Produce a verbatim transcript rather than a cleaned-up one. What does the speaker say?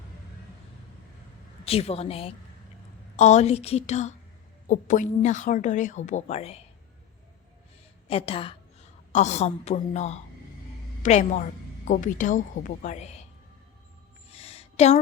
জীৱন এক অলিখিত উপন্যাসৰ দৰে হ'ব পাৰে, এটা অসম্পূৰ্ণ প্ৰেমৰ কবিতাও হ'ব পাৰে। তেওঁৰ।